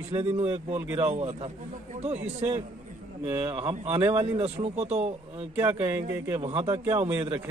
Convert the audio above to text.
पिछले दिनों एक पोल गिरा हुआ था, तो इससे हम आने वाली नस्लों को तो क्या कहेंगे कि वहाँ तक क्या उम्मीद रखें।